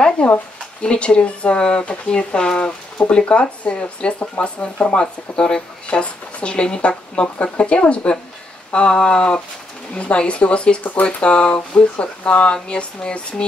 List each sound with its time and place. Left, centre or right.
0.2 s speech: left